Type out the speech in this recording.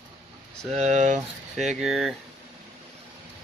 So, figure.